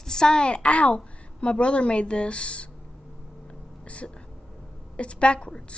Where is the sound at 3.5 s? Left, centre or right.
Left.